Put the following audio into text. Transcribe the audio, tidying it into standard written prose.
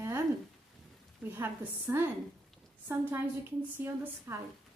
And we have the sun. Sometimes you can see on the sky.